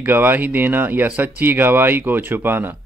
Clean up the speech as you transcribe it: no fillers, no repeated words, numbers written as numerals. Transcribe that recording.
गवाही देना या सच्ची गवाही को छुपाना।